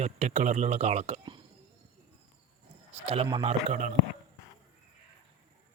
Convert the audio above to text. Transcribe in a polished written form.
ഒറ്റ കളറിലുള്ള കാളക്ക. സ്ഥലം മണ്ണാർക്കാടാണ്.